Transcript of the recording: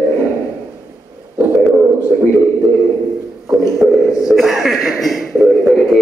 Spero seguirete con interesse, perché.